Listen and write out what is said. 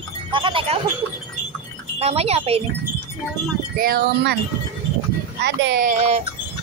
Kakak naik apa? Namanya apa ini? Delman. Delman. Ade.